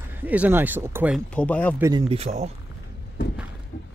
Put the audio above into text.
It is a nice little quaint pub. I have been in before.